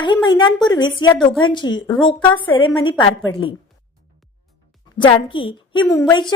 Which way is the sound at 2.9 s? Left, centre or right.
Centre.